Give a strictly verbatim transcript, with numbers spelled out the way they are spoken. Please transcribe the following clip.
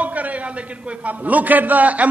करेगा लेकिन कोई फल। Look at the